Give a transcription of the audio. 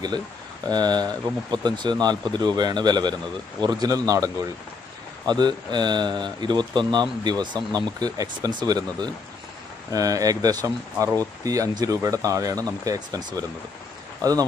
ഇപ്പോൾ 35-40 രൂപയാണ് വില വരുന്നത് ഒറിജിനൽ നാടൻ കോഴി. അത് 21-ാം ദിവസം നമുക്ക് എക്സ്പെൻസ് വരുന്നത് ഏകദേശം 65 രൂപയുടെ താഴെയാണ് നമുക്ക് എക്സ്പെൻസ് വരുന്നത്. അത്.